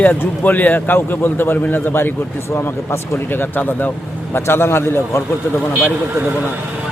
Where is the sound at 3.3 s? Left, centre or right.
Left.